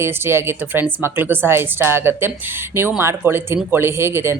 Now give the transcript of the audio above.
ಟೇಸ್ಟಿಯಾಗಿತ್ತು friends. ಮಕ್ಳಿಗೂ ಸಹ ಇಷ್ಟ ಆಗುತ್ತೆ. ನೀವು ಮಾಡ್ಕೊಳ್ಳಿ, ತಿನ್ಕೊಳ್ಳಿ, ಹೇಗಿದೆ.